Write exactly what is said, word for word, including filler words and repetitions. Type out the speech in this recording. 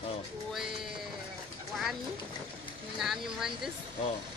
آه. و... وعمي، من عمي مهندس. آه.